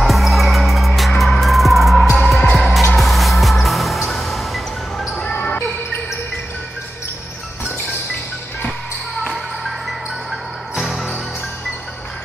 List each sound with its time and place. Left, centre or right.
0.0 s music: centre
5.2 s basketball bounce: left
9.3 s music: centre